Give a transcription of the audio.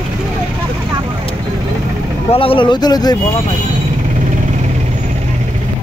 কলাগুলো লইতে লইতে।